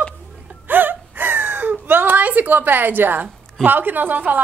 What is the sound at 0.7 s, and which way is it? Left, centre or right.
Wail, right.